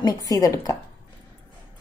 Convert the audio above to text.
Mix ചെയ്തെടുക്കാം.